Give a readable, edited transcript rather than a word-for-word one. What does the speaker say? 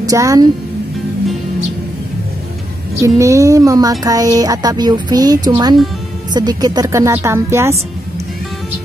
Hujan. Ini memakai atap UV, cuman sedikit terkena tampias.